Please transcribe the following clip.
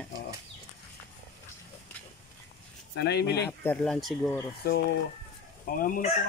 Oo. Nanay Emily. Mga after lunch siguro. So, mamaya muna po.